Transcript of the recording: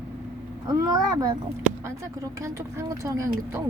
엄마가 먹어. 맞아, 그렇게 한쪽 한 것처럼 그냥 똥.